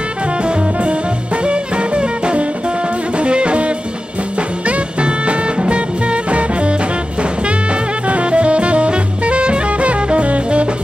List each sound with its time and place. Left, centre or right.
0.4 s music: right